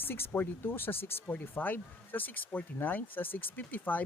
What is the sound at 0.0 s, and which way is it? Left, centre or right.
Speech, left.